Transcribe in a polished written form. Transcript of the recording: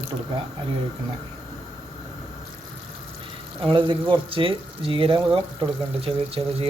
ഇട്ട് കൊടുക്കുക അരി വേവിക്കുന്നത്. നമ്മളിതിലേക്ക് കുറച്ച് ജീരകം ഇട്ട് കൊടുക്കുന്നുണ്ട്. ചെറിയ ചെറിയ.